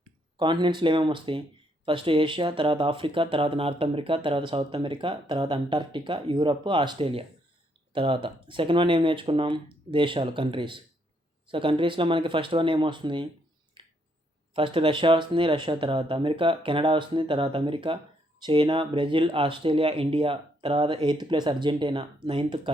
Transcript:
కాంటినెంట్స్లో ఏమేమి వస్తాయి? First Asia, తర్వాత ఆఫ్రికా, తర్వాత నార్త్ అమెరికా, తర్వాత సౌత్ అమెరికా, తర్వాత అంటార్క్టికా, యూరప్, ఆస్ట్రేలియా. తర్వాత సెకండ్ వన్ ఏం నేర్చుకున్నాం? దేశాలు, కంట్రీస్. సో కంట్రీస్లో మనకి ఫస్ట్ వన్ ఏమొస్తుంది? ఫస్ట్ రష్యా వస్తుంది, రష్యా తర్వాత అమెరికా, కెనడా వస్తుంది, తర్వాత America, China, Brazil, Australia, India, తర్వాత 8th place Argentina, 9th.